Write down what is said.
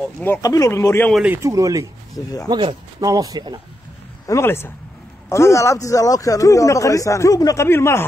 Qabiil walba mooryaan waa leeyahay, tuugna waa leeyahay. Si fiican. Ma garad, nooma fiicna, ma maqlaysaa? Odaga alaabtiisa loo keeno. Tuugna qabiil ma laha.